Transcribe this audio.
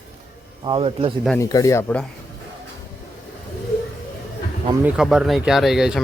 આવે એટલે સીધા નીકળીએ આપણે. મમ્મી ખબર નહીં ક્યાં રહી ગઈ છે.